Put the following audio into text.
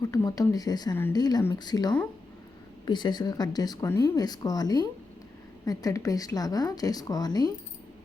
పొట్టు మొత్తం తీసేసానండి. ఇలా మిక్సీలో పీసెస్గా కట్ చేసుకొని వేసుకోవాలి. మెత్తటి పేస్ట్ లాగా చేసుకోవాలి.